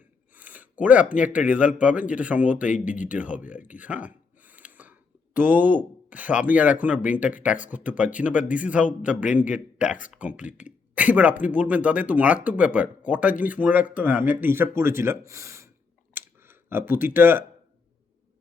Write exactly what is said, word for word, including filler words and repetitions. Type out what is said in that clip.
করে আপনি একটা রেজাল্ট পাবেন যেটা সম্ভবত এইট ডিজিটের হবে আর কি। হ্যাঁ, তো আমি আর এখন আর ব্রেনটাকে ট্যাক্স করতে পারছি না, but this is how the brain get taxed completely. এবার আপনি বলবেন, দাদা, এ তো মারাত্মক ব্যাপার, কটা জিনিস মনে রাখতে হবে। আমি একটা হিসাব করেছিলাম, আহ, প্রতিটা।